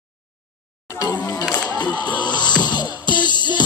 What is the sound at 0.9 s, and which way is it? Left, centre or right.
Music, left.